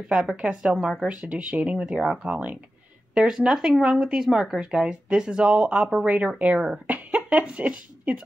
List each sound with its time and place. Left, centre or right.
0.1 s speech: centre
0.7 s speech: centre
1.0 s speech: centre
3.2 s speech: centre